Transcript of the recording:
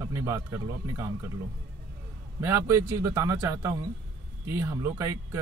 अपनी बात कर लो, अपनी काम कर लो। मैं आपको एक चीज़ बताना चाहता हूँ कि हम लोग का एक